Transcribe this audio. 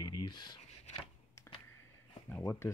80s. Now what this